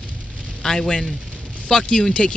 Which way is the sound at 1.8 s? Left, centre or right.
Left.